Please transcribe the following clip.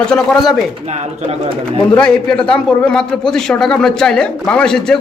আলোচনা করা যাবে? না, আলোচনা করা যাবে না। বন্ধুরা, এই পেয়ারটার দাম পড়বে মাত্র 2500 টাকা। আপনার চাইলে বাংলাদেশের যে